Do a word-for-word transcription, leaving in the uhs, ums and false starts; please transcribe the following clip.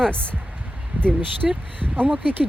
demiştir. Ama peki.